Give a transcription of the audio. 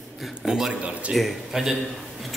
뭔 말인가 알았지? 예. 자, 이제.